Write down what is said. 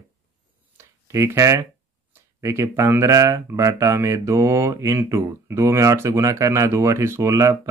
ठीक है, देखिए 15 बटा में 2 इंटू 2 में 8 से गुना करना है, 2 8 16।